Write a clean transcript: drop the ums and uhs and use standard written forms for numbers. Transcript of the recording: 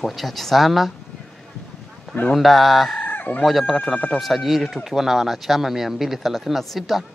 Wachache sana. Tuliunda umoja mpaka tunapata usajili tukiwa na wanachama 236.